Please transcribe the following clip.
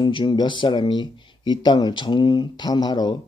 중 몇 사람이 이 땅을 정탐하러.